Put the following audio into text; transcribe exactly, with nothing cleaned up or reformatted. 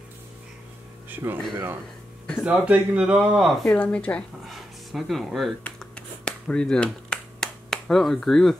She won't leave it on. Stop taking it off. Here, let me try. It's not gonna work. What are you doing? I don't agree with